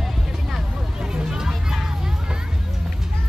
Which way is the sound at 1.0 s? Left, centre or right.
Centre.